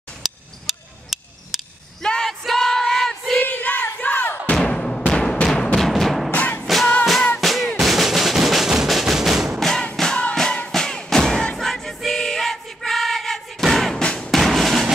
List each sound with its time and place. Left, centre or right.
0.2 s a sound: centre
2.0 s a sound: centre
3.3 s a sound: left
4.6 s music: centre
6.3 s music: left
7.3 s music: centre
9.6 s music: centre
14.0 s music: centre
14.3 s drum: centre